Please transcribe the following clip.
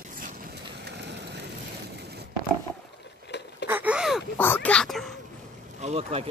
Oh God. Oh, look like.